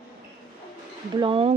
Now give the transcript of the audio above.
Blanc.